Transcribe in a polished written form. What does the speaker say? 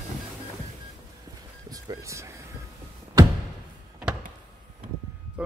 Space.